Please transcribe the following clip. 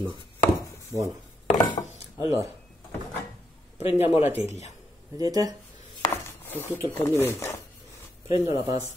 Buono. Allora, prendiamo la teglia, vedete? Con tutto il condimento. Prendo la pasta.